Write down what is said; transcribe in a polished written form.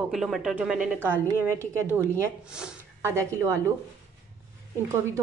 2 kilo मटर जो मैंने निकाल लिए हैं, ठीक है, धो लिए हैं। आधा किलो आलू, इनको भी।